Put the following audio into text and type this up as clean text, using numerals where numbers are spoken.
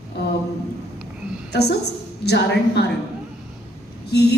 तसंच जारण मारण ही.